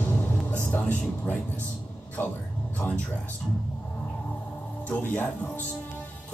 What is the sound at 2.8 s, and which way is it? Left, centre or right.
Speech, centre.